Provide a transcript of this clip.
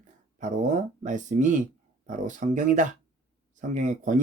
바로 말씀이 바로 성경이다. 성경의 권위.